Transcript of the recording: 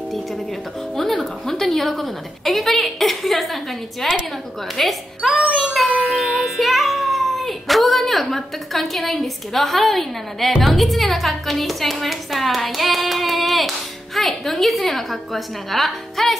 ていただけると女の子は本当に喜ぶので、エビプリ皆さんこんにちは、エビの心です。ハロウィンです。イエーイ。動画には全く関係ないんですけど、ハロウィンなのでドンギツネの格好にしちゃいました。イエーイ。はい、ドンギツネの格好をしながら彼